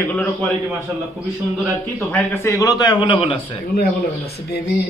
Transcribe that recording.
এগুলোরও quality মাশাআল্লাহ খুবই সুন্দর আর কি। তো ভাইয়ের কাছে এগুলো তো অ্যাভেলেবল আছে? এগুলো অ্যাভেলেবল আছে, বেবি।